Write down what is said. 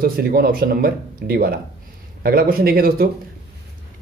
Silicon, option number D वाला। अगला question देखिए दोस्तों।